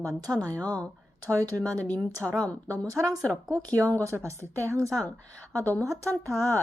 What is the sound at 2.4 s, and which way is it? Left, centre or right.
Speech, left.